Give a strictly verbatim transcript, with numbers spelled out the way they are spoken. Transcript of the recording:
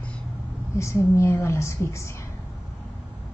Ese miedo a la asfixia.